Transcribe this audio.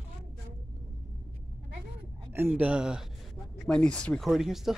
And my niece is recording here still.